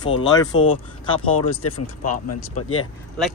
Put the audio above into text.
Low 4 cup holders, different compartments. But yeah,